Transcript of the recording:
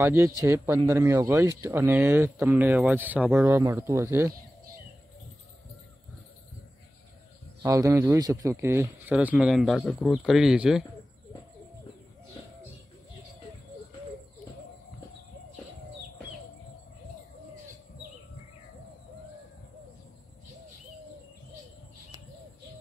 આજે છે 15મી ઓગસ્ટ અને તમને અવાજ સાંભળવા મળતું હશે. હાલ તમે જોઈ શકશો કે સરસ મજાની ડાગર ગ્રોથ કરી રહી છે.